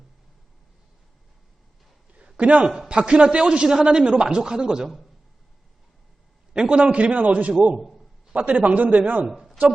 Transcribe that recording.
그냥 바퀴나 떼어주시는 하나님으로 만족하는 거죠. 앵꼬나면 기름이나 넣어주시고 배터리 방전되면.